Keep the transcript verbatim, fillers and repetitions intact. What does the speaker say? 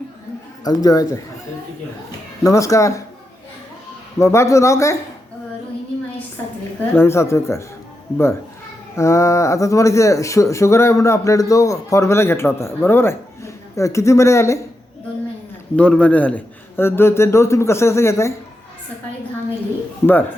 अजून जेवायचं आहे. नमस्कार बाबा, तुझं नाव काय? रोहिणी महेश सातवेकर. नवीन सातवेकर. बरं, अं, आता तुम्हाला इथे शु शुगर आहे म्हणून आपल्याकडे तो फॉर्म्युला घेतला होता, बरोबर आहे? अं, किती महिने झाले? दोन महिने झाले. दोन महिने झाले. आता दो ते डोस तुम्ही कसं कसं घेताय? सकाळी दहा मिली. बरं.